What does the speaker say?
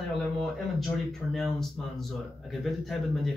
ئەڵێمەوە ئێمە جۆری pronouns مان زۆرە. ئەگەر بێت تایبەتمەندی.